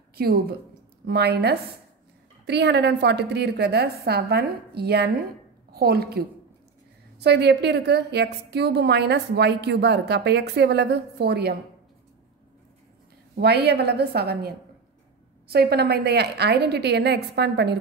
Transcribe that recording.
Cube minus 343 இருக்கிறத 7n whole cube. So இது எப்படி இருக்குது? X cube minus Y கியூபாக இருக்குது. அப்போ எக்ஸ் எவ்வளவு? 4m. Y எவ்வளவு? 7n. So இப்போ நம்ம இந்த ஐடென்டிட்டி என்ன எக்ஸ்பேண்ட் பண்ணியிருக்கோம்?